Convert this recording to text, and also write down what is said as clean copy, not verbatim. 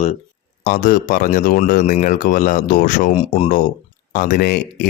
അത് പറഞ്ഞതുകൊണ്ട് നിങ്ങൾക്ക് വല്ല ദോഷവും ഉണ്ടോ? അതിനെ